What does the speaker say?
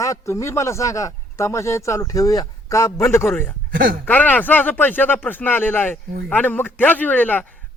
तुम्ही मला सांगा, तमाशा हे चालू ठेवूया का बंद करूया? कारण असं असं पैशाचा प्रश्न आलेला आहे. आणि मग त्याच वेळेला.